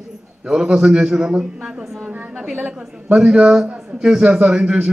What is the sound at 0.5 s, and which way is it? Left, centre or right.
A man's voice, centre.